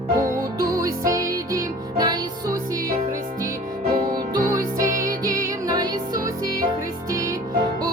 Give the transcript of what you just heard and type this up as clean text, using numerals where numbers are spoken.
Будуй свій дім на Ісусі Христі, будуй свій дім на Ісусі Христі.